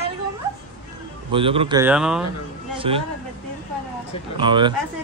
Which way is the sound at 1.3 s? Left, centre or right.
Centre.